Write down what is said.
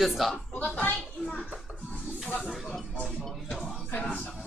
ですか？はい、今。解決した。